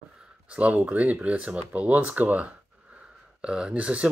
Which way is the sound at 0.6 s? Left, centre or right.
Centre.